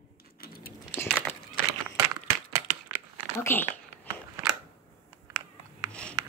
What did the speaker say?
Okay.